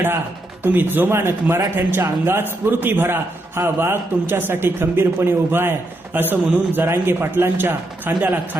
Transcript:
लढा, तुम्ही जोमानं मराठ्यांच्या अंगात स्फूर्ती भरा, हा वाघ तुमच्यासाठी खंबीरपणे उभा आहे, असं म्हणून जरांगे पाटलांच्या खांद्याला.